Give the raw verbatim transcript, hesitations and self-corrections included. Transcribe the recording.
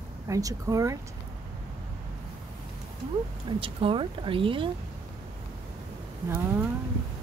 Aren't you cold? Hmm? Aren't you cold? Are you? No.